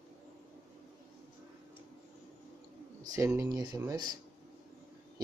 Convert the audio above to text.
Sending SMS.